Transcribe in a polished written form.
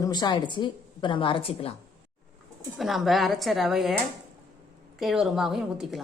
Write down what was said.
நிமிஷம் ஆயிடுச்சு. இப்போ நம்ம அரைச்சிக்கலாம். இப்போ நம்ம அரைச்ச ரவையை கேழ்வரகு மாவையும் ஊற்றிக்கலாம்.